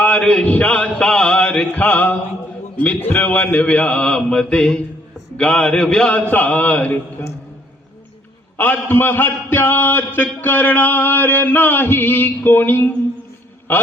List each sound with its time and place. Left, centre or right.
0.0 s a sound: left
0.4 s mantra: left
2.7 s a man's voice: left
8.5 s a man's voice: left
13.7 s mantra: left